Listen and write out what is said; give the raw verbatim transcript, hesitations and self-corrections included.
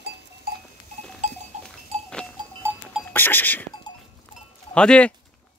Kış kış kış. Hadi.